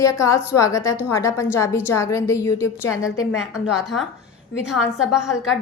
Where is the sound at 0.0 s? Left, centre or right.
Centre.